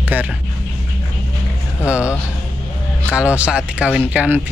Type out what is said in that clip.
Agar kalau saat dikawinkan.